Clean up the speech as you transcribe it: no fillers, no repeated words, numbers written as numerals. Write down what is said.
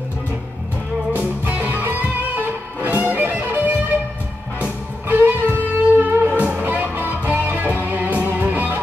(no speech)